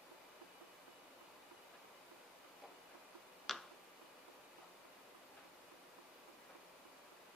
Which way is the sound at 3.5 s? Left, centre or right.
Centre.